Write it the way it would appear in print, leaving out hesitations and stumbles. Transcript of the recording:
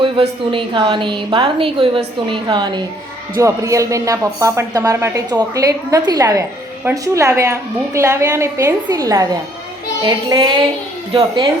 કોઈ વસ્તુ નહીં ખાવાની, બહારની કોઈ વસ્તુ નહીં ખાવાની. જો પ્રિયલબેનના પપ્પા પણ તમારા માટે ચોકલેટ નથી લાવ્યા, પણ શું લાવ્યા? બુક લાવ્યા અને પેન્સિલ લાવ્યા. એટલે જો પેન.